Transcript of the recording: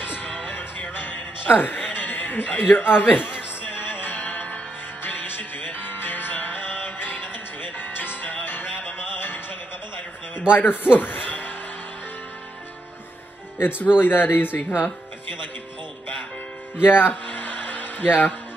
Your oven. Really, you should do it. There's really nothing to it. Just grab a mug and chug a couple lighter fluid. Lighter fluid. It's really that easy, huh? I feel like you pulled back. Yeah. Yeah.